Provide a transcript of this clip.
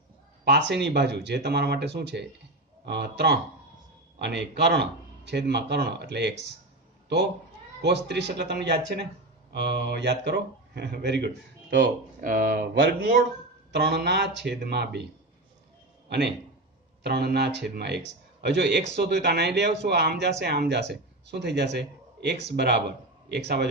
પાસેની બાજુ જે તમારા માટે શું છે? 3 અને કર્ણ છેદમાં કર્ણ એટલે એક્સ. તો કોસ 30 એટલે તમને યાદ છે ને? યાદ કરો, વેરી ગુડ. તો વર્ગમૂળ 3ના છેદમાં 2 અને 3ના છેદમાં એક્સ. હવે જો એક્સ શોધવું હોય તો આના લઈ આવશું, આમ જશે, આમ જશે, શું થઈ જશે? એક્સ બરાબર એક્સ આ બાજુ.